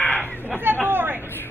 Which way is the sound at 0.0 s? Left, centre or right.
Left.